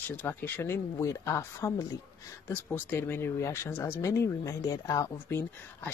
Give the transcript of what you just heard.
She's vacationing with her family. This posted many reactions as many reminded her of being.